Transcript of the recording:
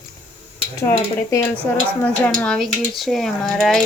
જો આપણે તેલ સરસ મજાનું આવી ગયું છે, એમાં રાઈ.